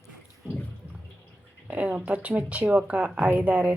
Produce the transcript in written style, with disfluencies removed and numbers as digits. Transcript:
పచ్చిమిర్చి ఒక 5-6.